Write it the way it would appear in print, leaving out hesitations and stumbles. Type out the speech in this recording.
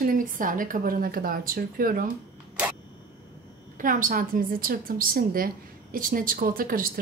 Şimdi mikserle kabarana kadar çırpıyorum. Krem şantimizi çırptım. Şimdi içine çikolata karıştırıyorum.